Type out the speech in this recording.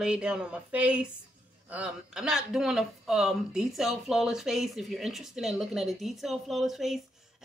Laid down on my face. I'm not doing a detailed flawless face. If you're interested in looking at a detailed flawless face,